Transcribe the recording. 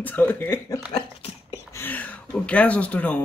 ऊ क्या सस्तो ठाउँ।